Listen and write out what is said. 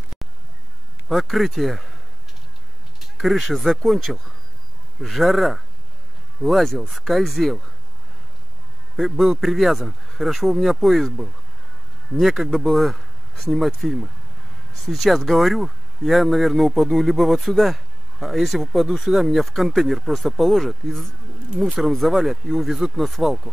Покрытие крыши закончил. Жара. Лазил, скользил. Был привязан. Хорошо, у меня пояс был. Некогда было снимать фильмы. Сейчас говорю, я, наверное, упаду либо вот сюда, а если упаду сюда, меня в контейнер просто положат и мусором завалят и увезут на свалку.